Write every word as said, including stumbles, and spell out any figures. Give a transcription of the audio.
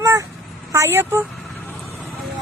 Hi చెప్పు.